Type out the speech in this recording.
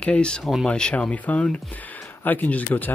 Case on my Xiaomi phone. I can just go to